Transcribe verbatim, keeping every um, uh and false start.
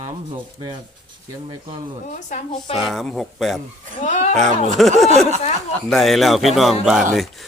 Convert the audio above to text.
ามหกแปดเขียนไว้ก่อนหมด โอ้สามหกแปด สามหกแปดครับ สามหก ได้แล้วพี่น้องบาทนี่